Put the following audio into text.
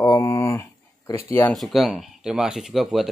Om Christian Sugeng. Terima kasih juga buat